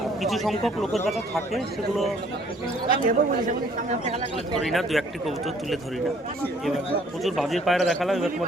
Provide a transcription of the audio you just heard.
কিছু সংখ্যক লোকের কাছে থাকে, সেগুলো তুলে ধরি না, দু একটি কবুতর তুলে ধরি না। এবার প্রচুর বাজির পায়রা দেখালাম, এবার তোমার।